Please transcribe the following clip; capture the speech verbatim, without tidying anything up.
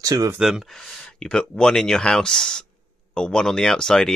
Two of them. You put one in your house or one on the outside of